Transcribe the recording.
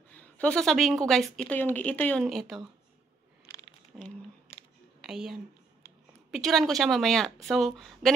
So, sasabihin ko guys, ito yun, ito yun, ito. Ayan. Picturean ko siya mamaya. So, ganito.